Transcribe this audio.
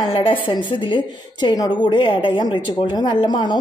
വാനിലയുടെ essence ഇതിൽ ചെയ്യുന്നതോട് കൂടി add ചെയ്യാം. റിച്ച് ഗോൾഡിന് നല്ല മണവും.